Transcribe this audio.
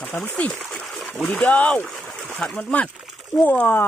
Sampai bersih. Wadidaw. Lihat teman-teman. Wah.